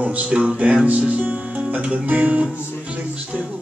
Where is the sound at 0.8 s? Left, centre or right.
Right.